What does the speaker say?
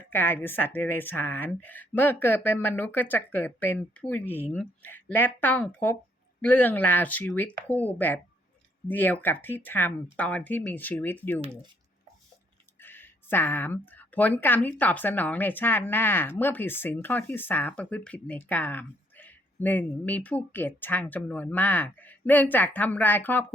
กายหรือสัตว์เดรัจฉาน เมื่อเกิดเป็นมนุษย์ก็จะเกิดเป็นผู้หญิง และต้องพบเรื่องราวชีวิตคู่แบบ เดียวกับที่ทำตอนที่มีชีวิตอยู่ 3. ผลกรรมที่ตอบสนองในชาติหน้าเมื่อผิดศีลข้อที่3ประพฤติผิดในกาม 1. มีผู้เกลียดชังจำนวนมาก เนื่องจากทำลายครอบ